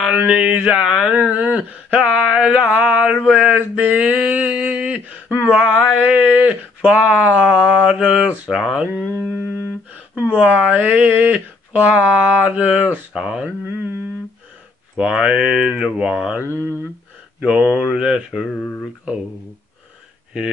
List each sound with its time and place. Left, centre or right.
0.4 s speech: centre
1.1 s a sound: right
8.0 s speech: centre
8.5 s speech: centre
8.7 s a sound: centre
9.1 s humming: right
10.2 s a sound: right
13.1 s speech: centre
15.0 s speech: centre
16.4 s speech: left
17.4 s speech: centre
18.5 s speech: left